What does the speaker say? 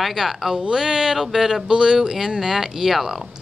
I got a little bit of blue in that yellow.